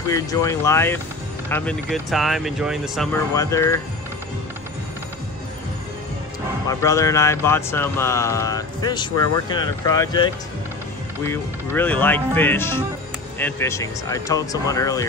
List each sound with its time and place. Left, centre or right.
0.1 s speech: centre
6.7 s speech: centre